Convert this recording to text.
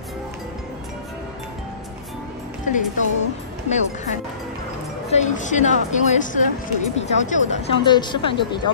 这里都没有开。这一区呢，因为是属于比较旧的，相对吃饭就比较。